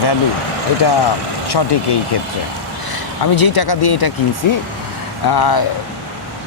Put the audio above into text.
Value এটা সঠিক এই ক্ষেত্রে। আমি যেই টাকা দিয়ে এটা কিনছি,